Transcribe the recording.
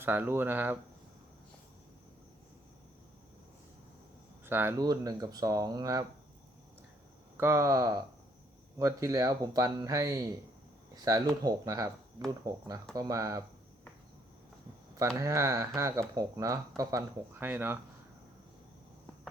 สายรูดนะครับ สายรูด1กับ2ครับ ก็ งวดที่แล้วผมฟันให้ สายรูด6นะครับรูด6นะก็มา ฟันให้5 5กับ6เนาะก็ฟัน6ให้เนาะ